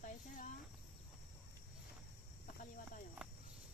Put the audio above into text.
Tayo, sir, ah. Pakaliwa tayo.